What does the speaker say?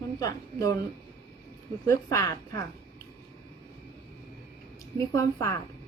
มันจะโดน รู้สึกฝาดค่ะ มีความฝาด